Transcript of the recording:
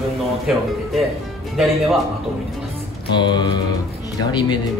分の手を見てて、左目は的を見てます。左目で。